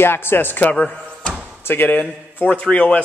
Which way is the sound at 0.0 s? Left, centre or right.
Left.